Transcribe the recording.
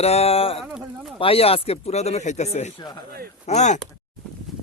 এরা পাইয়া আজকে পুরা দমে খাইতেছে। হ্যাঁ।